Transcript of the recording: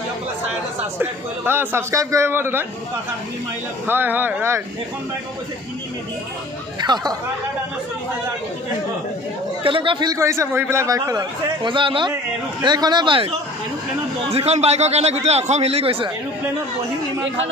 অঁ, ছাবস্ক্ৰাইব কৰিব দাদাক। হয়, ৰাইট। কেনেকুৱা ফিল কৰিছে বহি পেলাই বাইকখনত? মজা ন? এইখনে বাইক, যিখন বাইকৰ কাৰণে গোটেই অসম হিলি গৈছে। এৰোপ্লেনত বহিও ইমান।